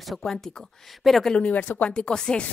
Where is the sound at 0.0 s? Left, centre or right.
Centre.